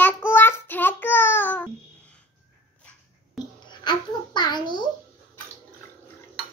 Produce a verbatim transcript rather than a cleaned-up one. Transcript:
দেখো। এখন পানি।